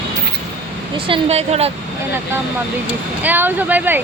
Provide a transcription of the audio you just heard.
કિશનભાઈ થોડાક એના કામમાં બીજી છે. એ આવજો, બાય બાય.